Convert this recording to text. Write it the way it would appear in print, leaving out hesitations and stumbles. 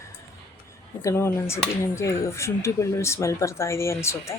ಯಾಕಂದರೆ ಒಂದೊಂದು ಸತಿ ನನಗೆ ಶುಂಠಿ ಬೆಳ್ಳುಳ್ಳಿ ಸ್ಮೆಲ್ ಬರ್ತಾಯಿದೆ ಅನಿಸುತ್ತೆ.